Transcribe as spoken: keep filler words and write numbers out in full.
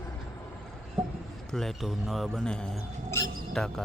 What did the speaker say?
ફ્લેટો નવા બને અહીંયા ટાંકા.